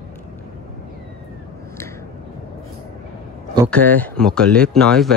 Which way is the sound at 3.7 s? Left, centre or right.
Centre.